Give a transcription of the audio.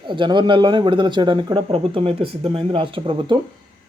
జనవరి నెలలోనే విడుదల చేయడానికి కూడా ప్రభుత్వం అయితే సిద్ధమైంది, రాష్ట్ర ప్రభుత్వం.